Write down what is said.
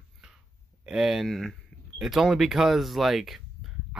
And it's only because, like,